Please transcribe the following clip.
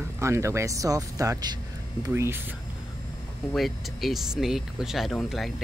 Underwear, soft touch, brief, with a snake, which I don't like.